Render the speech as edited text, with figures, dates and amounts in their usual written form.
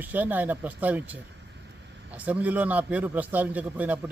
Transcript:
విషయాన్ని ఆయన ప్రస్తావించారు. అసెంబ్లీలో నా పేరు ప్రస్తావించకపోయినప్పటికీ.